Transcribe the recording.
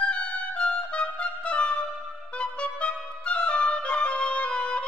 (no speech)